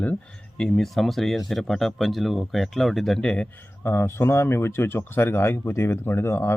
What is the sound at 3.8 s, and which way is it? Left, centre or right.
Speech, left.